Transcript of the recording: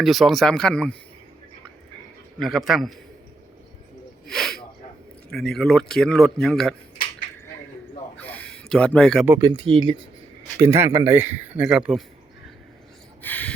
อยู่สองสามคันมั้ง นะครับทั้ง อันนี้ก็รถเข็นรถหยังก็ จอดไว้ครับบ่เป็นที่ เป็นทางปานใดนะครับผม